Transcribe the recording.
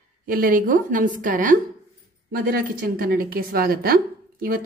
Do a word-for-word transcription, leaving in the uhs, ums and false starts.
ಎಲ್ಲರಿಗೂ ನಮಸ್ಕಾರ. ಮಧುರಾ ಕಿಚನ್ ಕನ್ನಡಕ್ಕೆ ಸ್ವಾಗತ. ಇವತ್ತು.